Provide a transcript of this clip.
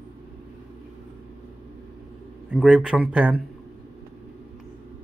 Engraved trunk pan.